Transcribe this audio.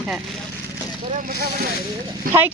Hi.